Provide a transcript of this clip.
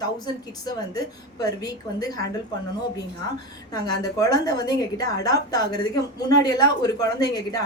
1000 கிட்ஸை வந்து per week வந்து handle பண்ணணும் அப்படின்னா, நாங்கள் அந்த குழந்தை வந்து எங்ககிட்ட அடாப்ட் ஆகுறதுக்கு முன்னாடியெல்லாம் ஒரு குழந்தை எங்ககிட்ட.